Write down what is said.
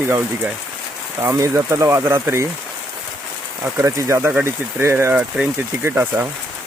गावली काय. तर आम्ही जातलो आज रात्री 11ची जादा गाडीची ट्रेनची तिकीट असा.